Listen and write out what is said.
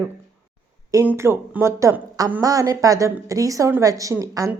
ఇంట్లో మొత్తం అమ్మ అనే పదం రీసౌండ్ వచ్చింది.